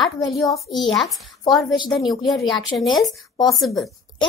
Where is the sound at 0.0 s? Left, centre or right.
Centre.